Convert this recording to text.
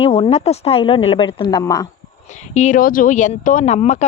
ఉన్నత స్థాయిలో నిలబెడుతుందమ్మా. ఈరోజు ఎంతో నమ్మకం.